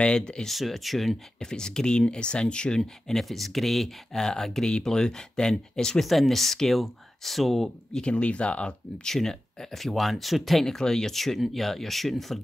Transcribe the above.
Red, it's out of tune. If it's green, it's in tune. And if it's grey, a grey blue, then it's within the scale. So you can leave that or tune it if you want. So technically you're shooting for